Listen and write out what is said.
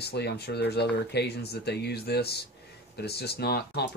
I'm sure there's other occasions that they use this, but it's just not.